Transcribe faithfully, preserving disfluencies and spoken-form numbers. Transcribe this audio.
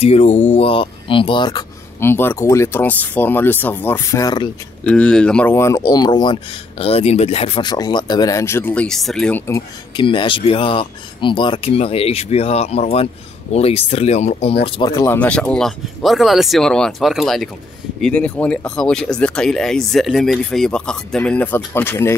ديالو هو مبارك. مبارك هو اللي transforma le savoir-faire لمروان، ومروان غاديين بهاد الحرفة ان شاء الله أبا عن جد. الله يسر لهم كما عاش بها مبارك كما غيعيش بها مروان، والله يسر لهم الأمور. تبارك الله ما شاء الله، تبارك الله على السي مروان، تبارك الله عليكم. إذا اخواني اخواتي أصدقائي الأعزاء، لمالي فهي باقا خدامه لنا في هذا القنت هنايا.